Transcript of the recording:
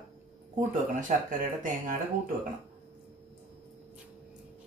കൂട്ട് വെക്കണം. ശർക്കരയുടെ തേങ്ങയുടെ കൂട്ട് വെക്കണം.